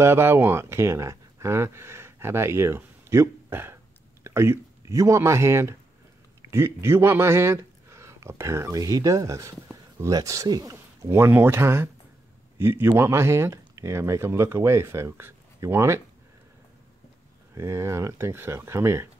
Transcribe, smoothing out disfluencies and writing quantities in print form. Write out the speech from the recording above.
Love I want, can I? Huh? How about you? You want my hand? Do you want my hand? Apparently he does. Let's see. One more time. You want my hand? Yeah, make him look away, folks. You want it? Yeah, I don't think so. Come here.